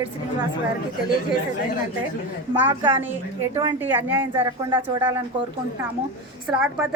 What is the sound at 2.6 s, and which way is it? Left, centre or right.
A woman's voice, centre.